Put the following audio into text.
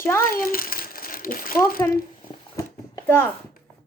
Чаєм і з кофем. Так.